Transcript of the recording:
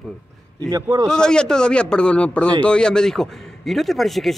Y me acuerdo. Todavía, perdón, todavía me dijo, ¿y no te parece que